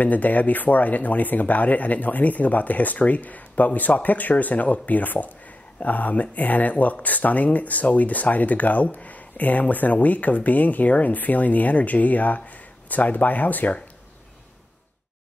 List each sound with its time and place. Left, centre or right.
0.0 s speech: left